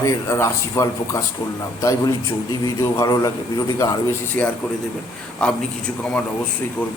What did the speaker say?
রাশিফল প্রকাশ করলাম। তাই বলি, যদি ভিডিও ভালো লাগে ভিডিওটিকে আরও বেশি শেয়ার করে দেবেন। আপনি কিছু কমেন্ট অবশ্যই করবেন।